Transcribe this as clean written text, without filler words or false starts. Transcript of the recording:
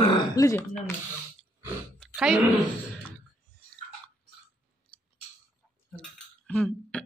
लीजिए, खाइए।